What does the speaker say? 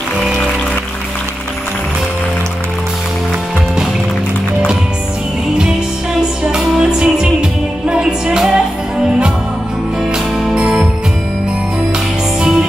是你的雙手，靜靜燃亮這份愛。是。